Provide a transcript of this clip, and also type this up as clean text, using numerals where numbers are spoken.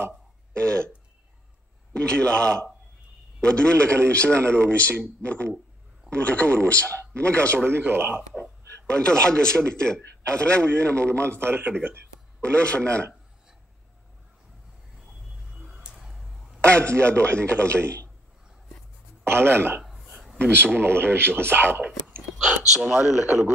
Ee ninkii lahaa waa duni la kala iibsadaana la ogeysiin markuu dhulka ka warwarsanaa nimankaasoo dhan idinkoo lahaa waa intaad xagga iska dhigteen Hadraawiyo ina Mooge maanta taariikh ka dhigateen oo laba fanaana. Aad iyo aad ba wax idinka qaldan yihin. Waxaan leenahay dib isugu noqda reer Sheekh Isxaaqo, Soomaali la kala.